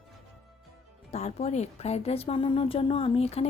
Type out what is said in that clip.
তারপর egg fried rice বানানোর জন্য আমি এখানে